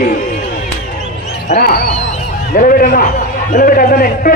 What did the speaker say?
అన్నా నిలబెట్టన్నా, నిలబెట్టు అందరినీ.